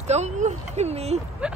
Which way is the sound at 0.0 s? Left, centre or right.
Right.